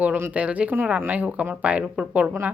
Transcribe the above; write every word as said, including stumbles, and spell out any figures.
গরম তেল যে কোনো রান্নাই হোক আমার পায়ের উপর পড়বো না।